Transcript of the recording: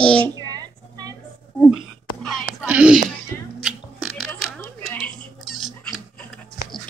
Your own sometimes. That is what I'm doing right now. It doesn't look good.